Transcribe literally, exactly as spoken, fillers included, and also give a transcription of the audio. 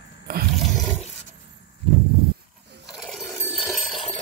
(no speech)